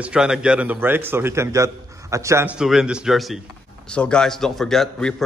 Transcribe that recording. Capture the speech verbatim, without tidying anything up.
He's trying to get in the break so he can get a chance to win this jersey. So guys, don't forget, Reaper.